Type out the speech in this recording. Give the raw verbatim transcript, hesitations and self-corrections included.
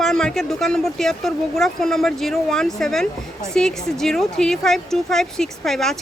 Market, দোকান নম্বর তিয়াত্তর, Bogura. Phone number zero one seven six zero three five two five six five. আজ।